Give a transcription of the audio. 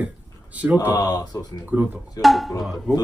白とああ、そうですね。黒と。白と黒と。はい。